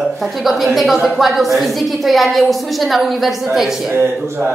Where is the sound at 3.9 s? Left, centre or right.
Right.